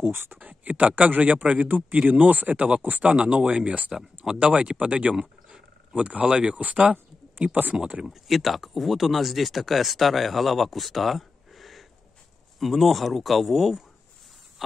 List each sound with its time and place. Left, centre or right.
0.4 s speech: right
2.0 s speech: right
3.4 s speech: right
4.2 s speech: right
5.1 s a sound: right
5.9 s speech: right
6.2 s speech: right
7.7 s speech: right
8.1 s speech: centre